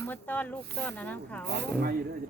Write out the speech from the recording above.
เมื่อต้อนลูกต้อนอันนั้นเขา